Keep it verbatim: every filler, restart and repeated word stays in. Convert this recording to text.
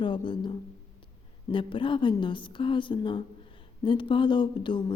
Зроблено, неправильно сказано, недбало обдумано.